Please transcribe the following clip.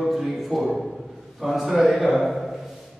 34, तो आंसर आएगा।